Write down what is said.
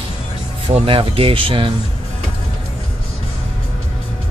Full navigation.